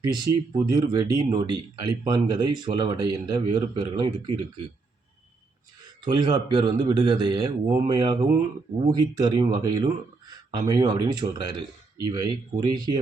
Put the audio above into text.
PC, புதிர், வெடி, நொடி, அழிப்பான்கதை, சொலவடை என்ற வேறு பெயர்களும் இதுக்கு இருக்குது. தொல்காப்பியர் வந்து விடுகதையை உவமையாகவும் ஊகித்தறியும் வகையிலும் அமையும் அப்படின்னு சொல்கிறாரு. இவை குறுகிய